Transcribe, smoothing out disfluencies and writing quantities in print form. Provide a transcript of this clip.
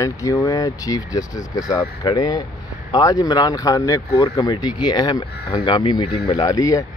किए हुए हैं, चीफ जस्टिस के साथ खड़े हैं। आज इमरान खान ने कोर कमेटी की अहम हंगामी मीटिंग बुला ली है।